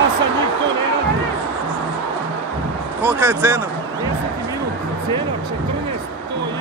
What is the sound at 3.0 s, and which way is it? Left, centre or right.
Speech, centre.